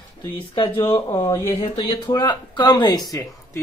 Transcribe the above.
तो इसका जो ये है तो ये थोड़ा कम है इससे। तो।